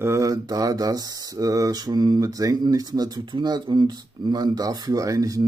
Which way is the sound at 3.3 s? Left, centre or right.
Right.